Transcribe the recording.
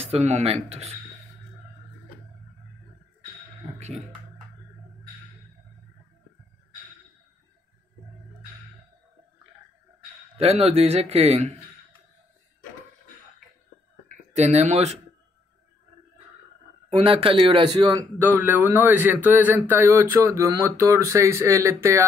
Estos momentos. Aquí. Entonces nos dice que tenemos una calibración W968 de un motor 6LTA.